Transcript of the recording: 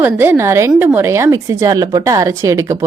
வந்து நான் 2 முறையா மிக்சி ஜார்ல போட்டு அரைச்சி எடுக்க போறேன்.